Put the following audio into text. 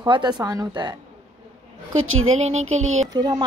बहुत आसान होता है। कुछ चीज़ें लेने के लिए फिर हम।